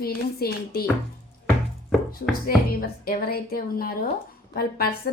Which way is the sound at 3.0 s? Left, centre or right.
Left.